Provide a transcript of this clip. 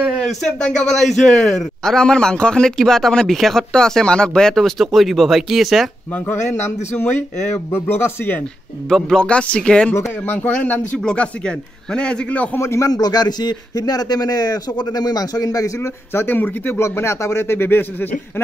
Chef দাংগা পেলাইছে। আৰু আমাৰ মাংসখিনিত কিবা এটা মানে বিশেষত্ব আছে, মানস ভাই এটা বস্তু কৈ দিব ভাই, কি আছে? মাংসখিনিৰ নাম দিছো মই blogger chicken. Blogger chicken. মাংসখিনিৰ নাম দিছো ব্লগাৰ চিকেন। মানে আজিকালি অসমত ইমান ব্লগাৰ হৈছে, সিদিনা ৰাতি মানে চকত মই মাংস কিনিব গৈছিলো, যাওঁতে মুৰ্গীটোৱে ব্লগ বনাই আটা বাৰে বেবে আছিল। মানে।